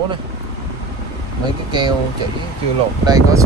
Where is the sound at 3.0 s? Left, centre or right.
Centre.